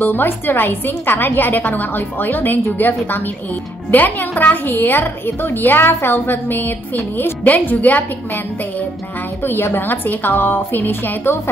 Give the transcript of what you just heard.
Moisturizing karena dia ada kandungan olive oil dan juga vitamin E. Dan yang terakhir itu dia velvet matte finish dan juga pigmented. Nah, itu iya banget sih kalau finishnya itu.